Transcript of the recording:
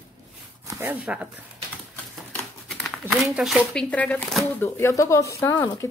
Pesado. Gente, a Shopee entrega tudo. E eu tô gostando que